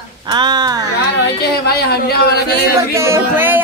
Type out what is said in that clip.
Ah. Claro, hay que se vaya Javier para que sí, porque fue.